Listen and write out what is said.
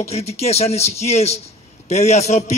Υποκριτικές ανησυχίες περί ανθρωπίνων.